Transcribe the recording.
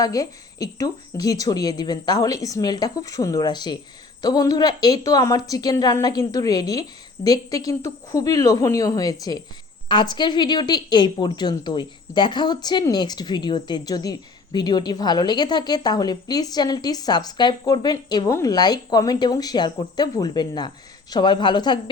আগে একটু ঘি ছড়িয়ে দিবেন, তাহলে স্মেলটা খুব সুন্দর আসে। তো বন্ধুরা, এই তো আমার চিকেন রান্না কিন্তু রেডি। দেখতে কিন্তু খুবই লোভনীয় হয়েছে। আজকের ভিডিওটি এই পর্যন্তই, দেখা হচ্ছে নেক্সট ভিডিওতে। যদি ভিডিওটি ভালো লেগে থাকে তাহলে প্লিজ চ্যানেলটি সাবস্ক্রাইব করবেন এবং লাইক, কমেন্ট এবং শেয়ার করতে ভুলবেন না। সবাই ভালো থাকবেন।